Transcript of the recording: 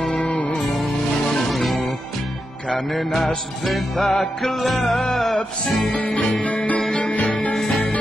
Κανένας δεν θα κλάψει.